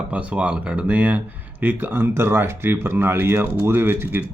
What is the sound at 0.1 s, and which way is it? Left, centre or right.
Speech, centre.